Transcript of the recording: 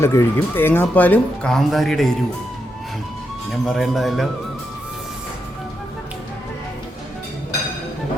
കഴിക്കും. തേങ്ങാപ്പാലും കാന്താരിയുടെ എരിവും ഞാൻ പറയേണ്ടതല്ലോ.